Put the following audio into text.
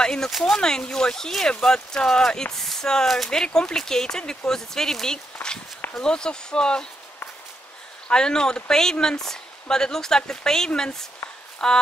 In the corner and you are here, but it's very complicated because it's very big. Lots of, I don't know, the pavements, but it looks like the pavements.